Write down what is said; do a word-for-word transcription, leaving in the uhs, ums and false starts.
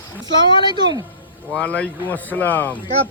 আসসালামু আলাইকুম। ওয়ালাইকুম আসসালাম। কাকা।